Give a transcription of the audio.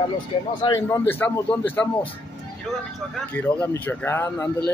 Para los que no saben dónde estamos, ¿dónde estamos? Quiroga, Michoacán. Quiroga, Michoacán, ándale.